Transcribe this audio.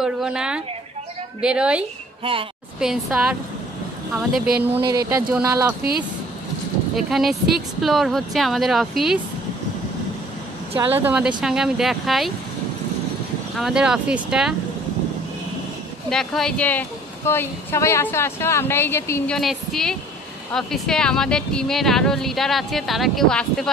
করবো না, বেরোই। হ্যাঁ। স্পেন্সার, আমাদের বেনমুনের এটা জোনাল অফিস। এখানে 6 ফ্লোর হচ্ছে আমাদের অফিস। চলো তোমাদের সঙ্গে আমি দেখাই আমাদের অফিসটা। দেখো এই যে কই সবাই আসো আসো, আমরা এই যে তিনজন এসছি অফিসে। আমাদের টিমের আরও লিডার আছে, তারা কেউ আসতে পারে।